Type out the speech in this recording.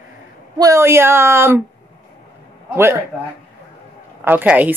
William! I'll be right back. Okay, he